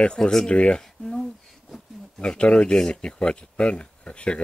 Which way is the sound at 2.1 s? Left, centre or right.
Left.